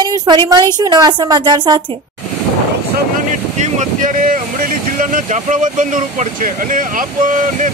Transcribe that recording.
News. ફરી મળીશું નવા સમાચાર સાથે. લોકસામનાની ટીમ અત્યારે અમરેલી જિલ્લાના જાફરાબાદ બંદર ઉપર છે અને આપને.